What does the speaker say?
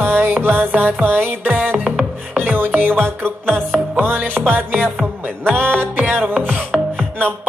Твои глаза, твои дреды, люди вокруг нас всего лишь под мефом. Мы на первом, нам.